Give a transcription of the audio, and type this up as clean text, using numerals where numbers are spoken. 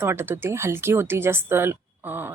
वाटत होती, हलकी होती जास्त.